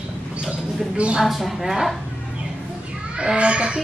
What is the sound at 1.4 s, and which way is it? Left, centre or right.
Speech, centre.